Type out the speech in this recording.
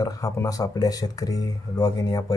आपणास आपल्या शेतकरी लॉग इन या.